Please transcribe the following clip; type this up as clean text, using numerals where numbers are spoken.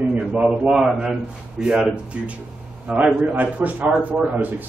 And blah, blah, blah, and then we added future. Now, I pushed hard for it. I was